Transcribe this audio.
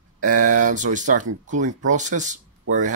And so it's starting cooling process where we